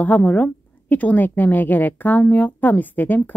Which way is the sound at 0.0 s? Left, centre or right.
Left.